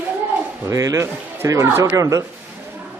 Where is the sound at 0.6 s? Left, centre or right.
Right.